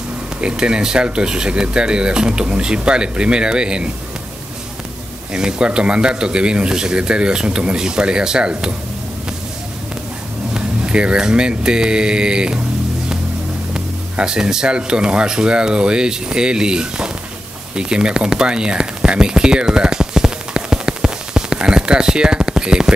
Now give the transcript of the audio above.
Estén en Salto de su secretario de Asuntos Municipales, primera vez en mi cuarto mandato que viene un subsecretario de Asuntos Municipales a Salto, que realmente a Salto nos ha ayudado él y que me acompaña a mi izquierda, Anastasia.